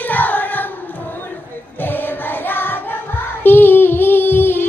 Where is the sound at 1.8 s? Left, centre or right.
Left.